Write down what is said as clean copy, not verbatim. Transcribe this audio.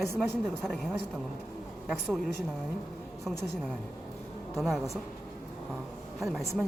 말씀하신 대로 살아 행하셨던 겁니다. 약속을 이루신 하나님, 성취하신 하나님. 더 나아가서 하나님 말씀하신